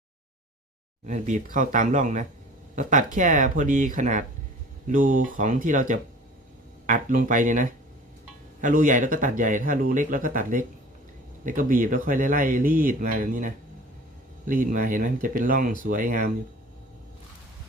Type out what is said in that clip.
มันบีบเข้าตามร่องนะ เราตัดแค่พอดีขนาด รูของที่เราจะ อัดลงไปเนี่ยนะ ถ้ารูใหญ่แล้วก็ตัดใหญ่ ถ้ารูเล็กแล้วก็ตัดเล็ก แล้วก็บีบแล้วค่อยไล่ๆรีดมาแบบนี้นะ รีดมาเห็นไหมมันจะเป็นร่องสวยงามอยู่